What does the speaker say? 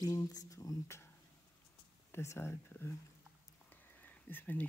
Dienst und deshalb ist mir nicht.